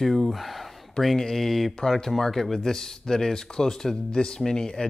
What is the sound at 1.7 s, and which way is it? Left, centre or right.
Speech, centre.